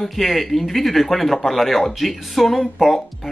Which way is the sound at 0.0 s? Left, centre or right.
Centre.